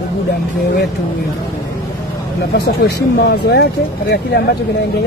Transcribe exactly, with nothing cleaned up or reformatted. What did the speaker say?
Buda mzee wetu huyu, tunapaswa kuheshimu mawazo yake katika kile ambacho kinaendelea.